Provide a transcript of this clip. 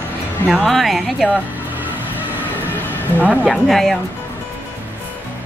Nó nè, thấy chưa? Ừ, hấp dẫn ghê không?